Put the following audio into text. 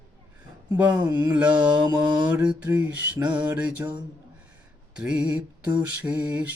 বাংলা আমার তৃষ্ণার জল, তৃপ্ত শেষ।